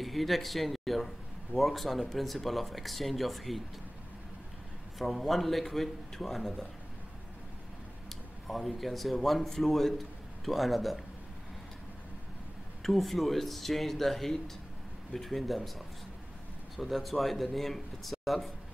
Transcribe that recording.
Heat exchanger works on a principle of exchange of heat from one liquid to another, or you can say one fluid to another. Two fluids change the heat between themselves. So that's why the name itself.